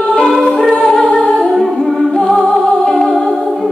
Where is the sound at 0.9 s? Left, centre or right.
Centre.